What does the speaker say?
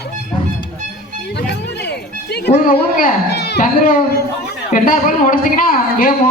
ஊருங்க ஊருங்க. சந்துரு ரெண்டாவது பலூன் உடச்சிங்கன்னா கேம்.